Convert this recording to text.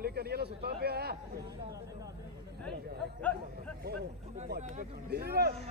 کری والا ستا پیا اے۔